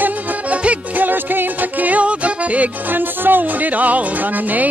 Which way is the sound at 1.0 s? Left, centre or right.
Right.